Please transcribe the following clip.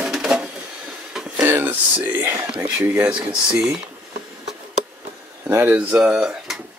And let's see, make sure you guys can see. And that is